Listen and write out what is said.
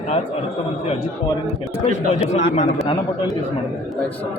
आज अर्थमंत्री अजित पवार यांनी केलं. बजेट नाना पटोले तेच म्हणत.